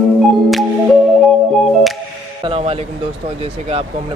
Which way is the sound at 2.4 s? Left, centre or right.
Right.